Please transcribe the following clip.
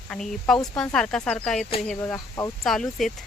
आणि पाऊस पण सारखा सारखा येतोय. हे बघा, पाऊस चालूच आहेत.